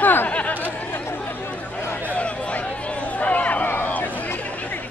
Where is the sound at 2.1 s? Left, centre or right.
Left.